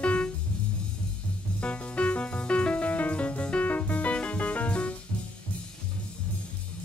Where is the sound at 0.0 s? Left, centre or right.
Left.